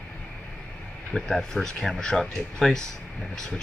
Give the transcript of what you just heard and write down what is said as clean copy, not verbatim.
With that first camera shot take place, then it switches.